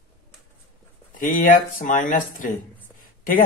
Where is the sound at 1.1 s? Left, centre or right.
Left.